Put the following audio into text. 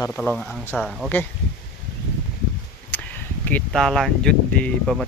Telong Angsa. Oke, kita lanjut di.